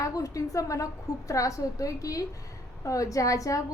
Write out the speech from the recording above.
गोष्टींचा मला खूप त्रास होतो आहे की ज्या ज्या.